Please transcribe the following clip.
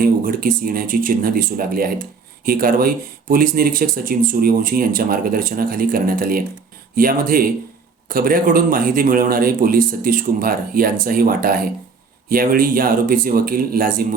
उघडकीस येण्याची चिन्ह दिसू लागली आहेत. ही कारवाई पोलीस निरीक्षक सचिन सूर्यवंशी यांच्या मार्गदर्शनाखाली करण्यात आली आहे. यामध्ये खबऱ्याकडून माहिती मिळवणारे पोलीस सतीश कुंभार यांचाही वाटा आहे. यावेळी या आरोपीचे वकील लाझिम.